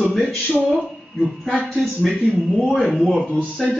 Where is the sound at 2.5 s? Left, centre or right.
Centre.